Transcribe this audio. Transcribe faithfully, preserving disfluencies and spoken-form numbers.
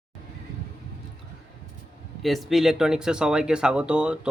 SP ইলেকট্রনিক্সে সবাইকে স্বাগত। তো।